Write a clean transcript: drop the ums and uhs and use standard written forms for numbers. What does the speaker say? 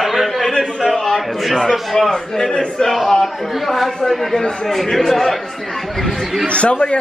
It is so awkward. It sucks. It is so awkward. If you don't have something you're gonna say. Somebody.